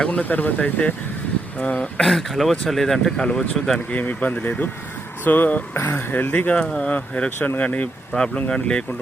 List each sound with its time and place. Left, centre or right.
0.0 s speech: left
2.0 s speech: centre
3.8 s speech: left
6.3 s speech: left
7.3 s speech: left
7.6 s speech: left
8.1 s speech: left